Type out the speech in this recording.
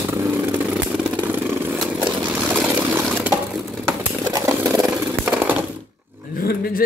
المنجنيق.